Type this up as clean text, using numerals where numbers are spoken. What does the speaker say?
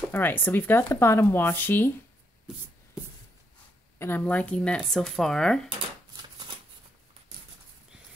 All right, so we've got the bottom washi, and I'm liking that so far.